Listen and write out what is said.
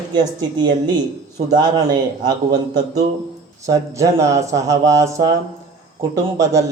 ಸ್ಥಿತಿಯಲ್ಲಿ ಸುಧಾರಣೆ ಆಗುವಂಥದ್ದು. ಸಜ್ಜನ ಸಹವಾಸ, ಕುಟುಂಬದಲ್ಲಿ.